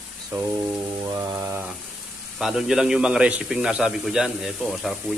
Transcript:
So, follow nyo lang yung mga recipe na nasabi ko dyan. Eh po, sarap po.